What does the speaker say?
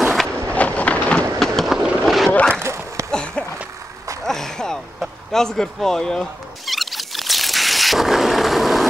That was a good fall, yo.